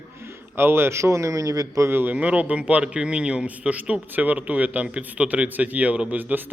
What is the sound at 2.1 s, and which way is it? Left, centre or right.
A man's voice, right.